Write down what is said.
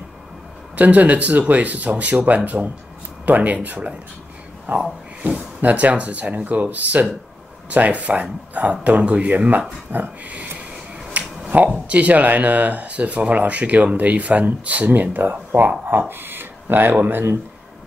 真正的智慧是从修办中锻炼出来的。好，那这样子才能够圣在凡啊，都能够圆满啊。好，接下来呢是佛法老师给我们的一番慈勉的话啊，来，我们。